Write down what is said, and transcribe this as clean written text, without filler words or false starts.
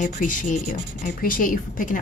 I appreciate you. I appreciate you for picking up.